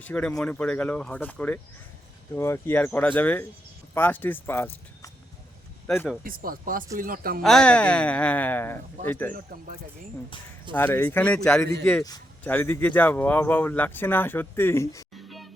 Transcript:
বেশি করে মনে পড়ে গেল হঠাৎ করে। তো কি আর করা যাবে, past is past, তাই তো? Is past. Past will not come back again. হ্যাঁ, এইটাই। Past will not come back again. আর এইখানে চারিদিকে চারিদিকে যা ওয়াও ওয়াও লাগছে না সত্যি।